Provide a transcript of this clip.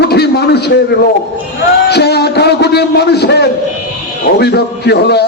কোটি মানুষের লোক, সে 18 কোটি মানুষের অভিব্যক্তি হলো।